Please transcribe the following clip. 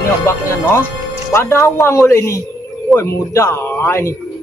Ini obaknya no. Badawang oleh ini. Woi, mudah ini.